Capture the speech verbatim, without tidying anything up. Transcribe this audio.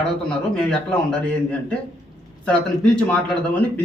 అడుగుతున్నారు, మేము ఎట్లా ఉండాలి ఏంది అంటే, సరే అతను పిలిచి మాట్లాడదామని.